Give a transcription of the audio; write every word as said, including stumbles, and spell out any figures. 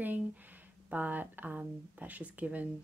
But um, that's just given.